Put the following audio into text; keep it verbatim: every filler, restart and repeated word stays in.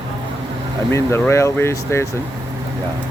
I mean the railway station. Yeah.